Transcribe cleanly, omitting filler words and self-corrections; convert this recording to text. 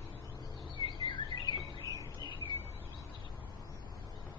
(no speech)